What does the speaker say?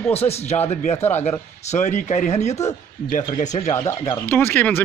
اوس اَسہِ زیادٕ بہتر اگر سٲری کرِہن یہِ تہٕ بہتر گژھِ ہے زیادٕ گرن۔ تُہنٛز کیٛاہ یِمن؟